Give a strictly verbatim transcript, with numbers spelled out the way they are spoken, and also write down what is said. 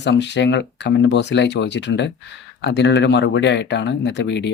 സംശയങ്ങൾ കമൻറ്റ് ബോക്സിലായി ചോദിച്ചിട്ടുണ്ട്. അതിനുള്ളൊരു മറുപടി ആയിട്ടാണ് ഇന്നത്തെ വീഡിയോ.